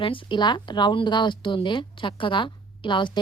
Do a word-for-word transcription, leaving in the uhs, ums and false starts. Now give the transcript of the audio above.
Friends, ఇలా రౌండ్గా వస్తుంది చక్కగా. ఇలా వస్తే.